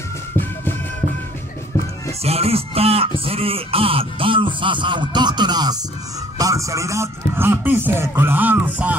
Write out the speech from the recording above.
Se alista Serie A, danzas autóctonas, parcialidad Japise con la danza.